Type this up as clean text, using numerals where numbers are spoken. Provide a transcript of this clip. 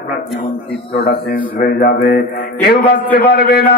আপনার জীবন চিত্রটা চেঞ্জ হয়ে যাবে, কেউ বাঁচতে পারবে না।